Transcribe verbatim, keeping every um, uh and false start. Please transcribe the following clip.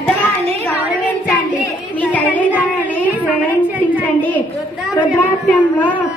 పెద్దవాళ్ళని గౌరవించండి, మీ తల్లిదండ్రులని సంరక్షించండి. వృద్ధాప్యంలో.